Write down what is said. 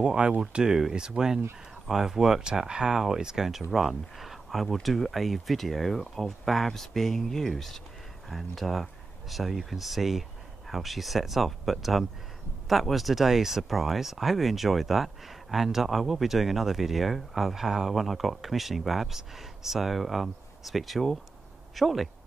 What I will do is, when I've worked out how it's going to run, I will do a video of Babz being used, and so you can see how she sets off. But that was today's surprise. I hope you enjoyed that, and I will be doing another video of how when I got commissioning Babz. So speak to you all shortly.